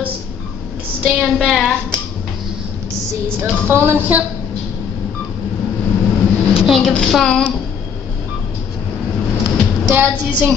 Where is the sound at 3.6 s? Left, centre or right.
Right.